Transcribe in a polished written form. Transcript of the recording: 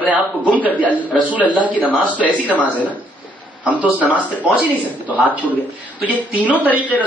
अपने आप को गुम कर दिया। रसूल अल्लाह की नमाज तो ऐसी नमाज है ना, हम तो उस नमाज तक पहुंच ही नहीं सकते, तो हाथ छूट गए। तो ये तीनों तरीके।